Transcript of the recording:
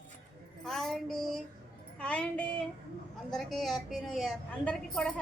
Hi అండి. Hi అండి. అందరికీ happy new year. అందరికీ కూడా.